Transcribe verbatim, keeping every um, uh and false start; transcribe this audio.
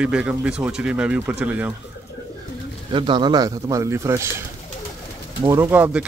बेगम भी सोच रही है मैं भी ऊपर चले जाऊं। यार दाना लाया था तुम्हारे लिए फ्रेश। मोरों को आप देख।